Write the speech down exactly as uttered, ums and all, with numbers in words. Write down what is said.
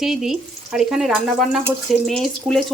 দিই। আর এখানে রান্না বান্না হচ্ছে, মেয়ে স্কুলে।